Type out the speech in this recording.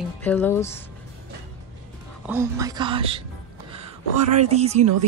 Pillows. Oh my gosh. What are these? You know,